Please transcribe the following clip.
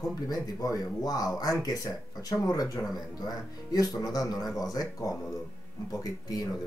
Complimenti Povia, wow, anche se facciamo un ragionamento, eh. Io sto notando una cosa, è comodo un pochettino, devo